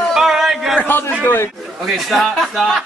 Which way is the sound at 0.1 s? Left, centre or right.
Centre.